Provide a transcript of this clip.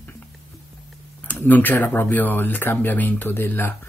Non c'era proprio il cambiamento della